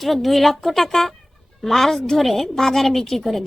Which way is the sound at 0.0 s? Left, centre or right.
Centre.